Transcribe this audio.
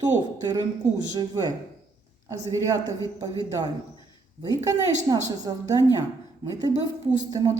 Хто в теремку живе? А звірята відповідають: виконаєш наше завдання, ми тебе впустимо.